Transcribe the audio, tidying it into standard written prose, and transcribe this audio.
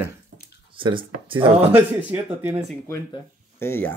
Sí sabes cuánto. Oh, sí es cierto, tiene 50. Sí, ya.